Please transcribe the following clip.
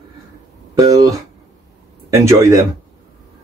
will enjoy them.